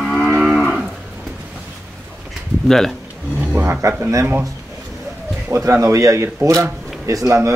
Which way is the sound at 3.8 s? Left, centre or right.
Right.